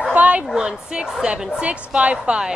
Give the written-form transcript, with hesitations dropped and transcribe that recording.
516-7655.